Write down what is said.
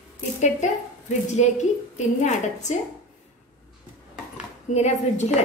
ഇട്ടിട്ട് ഫ്രിഡ്ജിലേക്ക് ടിന്ന് അടച്ച് ഇങ്ങനെ ഫ്രിഡ്ജിൽ.